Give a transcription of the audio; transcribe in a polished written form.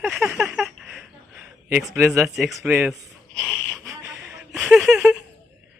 Express যাচ্ছে, express.